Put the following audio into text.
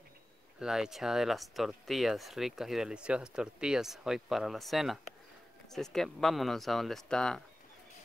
La echada de las tortillas, ricas y deliciosas tortillas hoy para la cena. Así es que vámonos a donde está.